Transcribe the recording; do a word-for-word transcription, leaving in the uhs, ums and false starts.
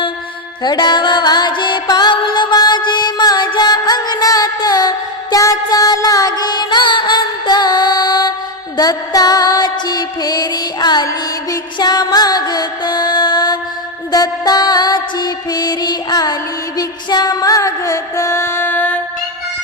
खडावा वाजे, पाऊल वाजे माझ्या अंगणात, त्याचा लागे ना अंत. दत्ताची फेरी आली भिक्षा मागत, दत्ताची फेरी आली भिक्षा मागत.